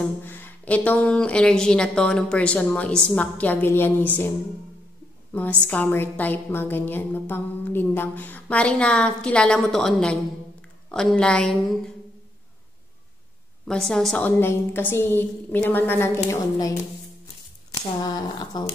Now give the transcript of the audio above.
Itong energy na to ng person mo is Machiavellianism. Mga scammer type, mga ganyan. Mapanglinlang. Maring nakilala mo to online. Online. Basta sa online. Kasi minamanmanan ka niya online sa account.